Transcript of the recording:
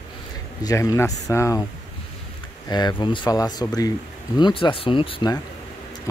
Germinação. Vamos falar sobre muitos assuntos, né?